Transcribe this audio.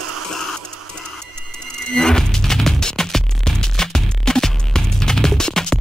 (no speech)